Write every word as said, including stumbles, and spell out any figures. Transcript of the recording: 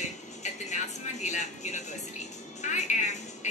At the Nelson Mandela University. I am a